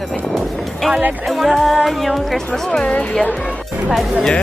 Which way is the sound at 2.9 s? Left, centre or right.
Left.